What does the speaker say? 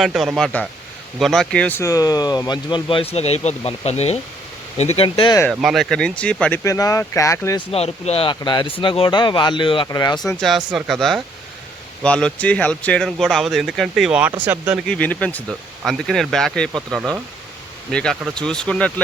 అనమాట. Guna caves Manjummel boys లాగా అయిపోద్ది మన పని. ఎందుకంటే మన ఇక్కడ నుంచి పడిపోయినా కేకలు వేసిన అరుపులు అక్కడ అరిసినా కూడా వాళ్ళు అక్కడ వ్యవసాయం చేస్తున్నారు కదా, వాళ్ళు వచ్చి హెల్ప్ చేయడానికి కూడా అవ్వదు. ఎందుకంటే ఈ వాటర్ శబ్దానికి వినిపించదు. అందుకే నేను బ్యాక్ అయిపోతున్నాను. మీకు అక్కడ చూసుకున్నట్లయితే.